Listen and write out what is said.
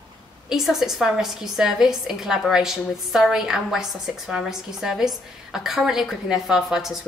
East Sussex Fire and Rescue Service, in collaboration with Surrey and West Sussex Fire and Rescue Service, are currently equipping their firefighters.